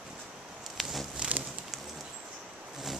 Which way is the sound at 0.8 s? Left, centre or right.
Centre.